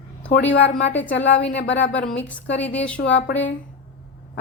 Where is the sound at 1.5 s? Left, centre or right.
Left.